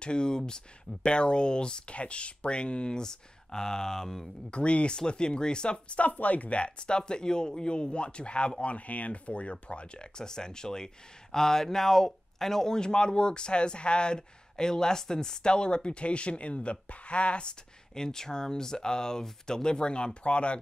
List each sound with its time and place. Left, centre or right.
0.0 s speech: left
4.5 s speech: left